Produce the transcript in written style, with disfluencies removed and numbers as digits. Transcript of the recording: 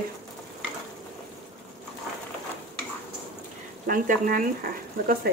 หลังจากนั้นค่ะ แล้วก็ใส่